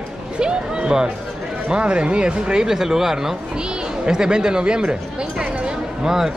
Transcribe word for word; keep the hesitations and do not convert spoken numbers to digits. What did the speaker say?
Sí. Vale. Madre mía, es increíble ese lugar, ¿no? Sí. Este veinte de noviembre. veinte de noviembre. Madre.